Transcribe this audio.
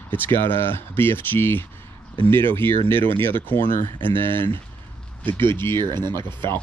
It's got a BFG, a Nitto here, Nitto in the other corner, and then the Goodyear, and then like a